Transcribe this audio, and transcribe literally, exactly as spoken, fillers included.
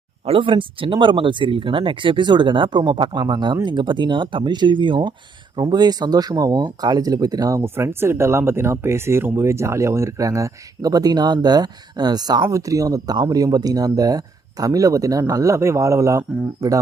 Hello friends, சின்ன மருமகள் சீரியலுக்கான next எபிசோடுக்கான promo பார்க்கலாமாங்க. இங்கே பார்த்தீங்கன்னா தமிழ் செல்வியும் ரொம்பவே சந்தோஷமாகவும் காலேஜில் பார்த்தீங்கன்னா அவங்க ஃப்ரெண்ட்ஸுக்கிட்டலாம் பார்த்தீங்கன்னா பேசி ரொம்பவே ஜாலியாகவும் இருக்கிறாங்க. இங்கே பார்த்தீங்கன்னா அந்த சாவித்திரியும் அந்த தாமரையும் பார்த்தீங்கன்னா அந்த தமிழை பார்த்தீங்கன்னா நல்லாவே வாழ விடா விடாமல்.